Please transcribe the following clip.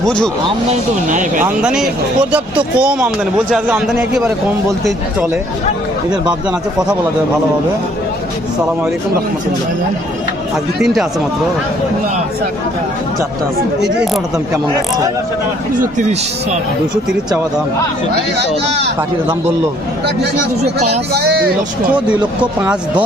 বুঝুক। আমদানি তো নাই ভাই। আমদানি পর্যাপ্ত কম আমদানি বলছে আজকে, আমদানি একেবারে কম বলতেই চলে। এদের বাপজান আছে, কথা বলা যাবে ভালোভাবে। সালাম আলাইকুম রহমতুল্লাহ। আজকে তিনটে আছে মাত্র? চারটা আছে। এই যে এই জোড়ার দাম কেমন লাগছে? 230। 230 চাওয়া দাম। পাখির দাম বললো? 205। 2 লক্ষ, 2 লক্ষ 5 10।